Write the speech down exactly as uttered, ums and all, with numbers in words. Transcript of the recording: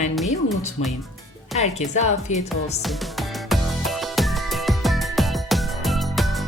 Beğenmeyi unutmayın. Herkese afiyet olsun.